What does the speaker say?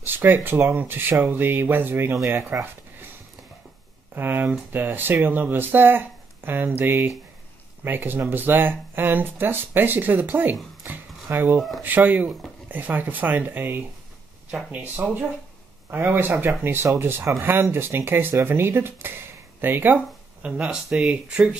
Scraped along to show the weathering on the aircraft. The serial number's there and the maker's number's there, and that's basically the plane. I will show you if I can find a Japanese soldier. I always have Japanese soldiers on hand just in case they're ever needed. There you go, and that's the troops.